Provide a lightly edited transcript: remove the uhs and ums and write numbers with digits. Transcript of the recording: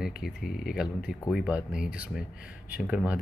की थी। एक एल्बम थी कोई बात नहीं, जिसमें शंकर महादेवन।